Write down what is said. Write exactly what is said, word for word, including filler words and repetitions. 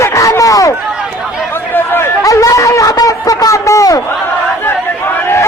সেখানে, এই লড়াই হবে সেখানে।